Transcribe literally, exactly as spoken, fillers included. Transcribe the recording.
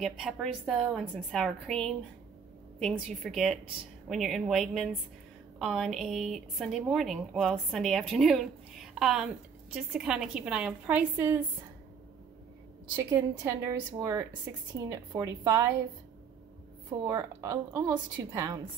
Get peppers though and some sour cream. Things you forget when you're in Wegmans on a Sunday morning, well, Sunday afternoon. Um, just to kind of keep an eye on prices. Chicken tenders were sixteen forty-five for almost two pounds.